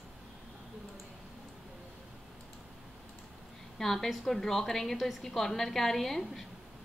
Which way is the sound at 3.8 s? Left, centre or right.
Centre.